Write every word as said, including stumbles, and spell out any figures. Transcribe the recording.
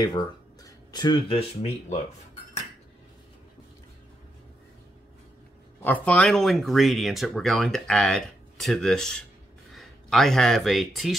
To this meatloaf. Our final ingredients that we're going to add to this, I have a teaspoon.